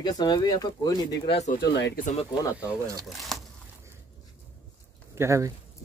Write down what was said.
के समय भी यहाँ पर कोई नहीं दिख रहा है, सोचो नाइट के समय कौन आता होगा यहाँ पर। क्या है भाई?